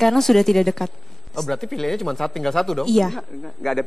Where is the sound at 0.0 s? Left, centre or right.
Centre.